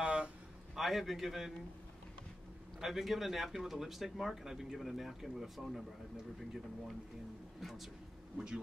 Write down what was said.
I have been given. I've been given a napkin with a lipstick mark, and I've been given a napkin with a phone number. I've never been given one in concert. Would you